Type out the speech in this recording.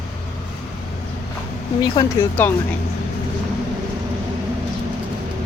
มีคนถือกล่องให้